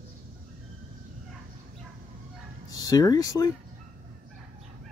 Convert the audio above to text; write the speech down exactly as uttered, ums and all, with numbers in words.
Seriously?